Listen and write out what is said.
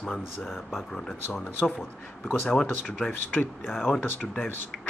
Man's background and so on and so forth, because I want us to dive straight.